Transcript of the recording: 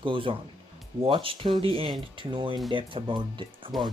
Goes on. Watch till the end to know in depth about